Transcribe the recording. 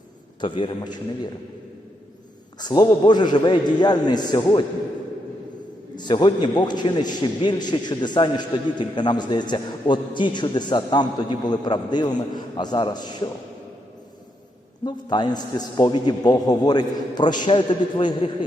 То віримо чи не віримо? Слово Боже живе і діяльне сьогодні. Сьогодні Бог чинить ще більші чудеса, ніж тоді, тільки нам здається, от ті чудеса там тоді були правдивими, а зараз що? Ну, в таїнстві сповіді Бог говорить: прощаю тобі твої гріхи.